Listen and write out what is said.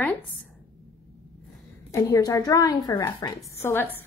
And here's our drawing for reference. So let's